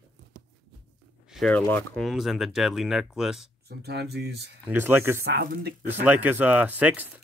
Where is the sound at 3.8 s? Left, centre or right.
Right.